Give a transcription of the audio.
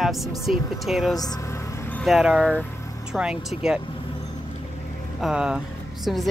Have some seed potatoes that are trying to get, as soon as